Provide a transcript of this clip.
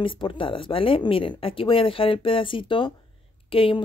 Mis portadas, ¿vale? Miren, aquí voy a dejar el pedacito que vimos.